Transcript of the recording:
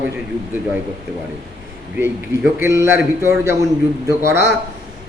সে যুদ্ধ জয় করতে পারে। এই গৃহকেল্লার ভিতর যেমন যুদ্ধ করা।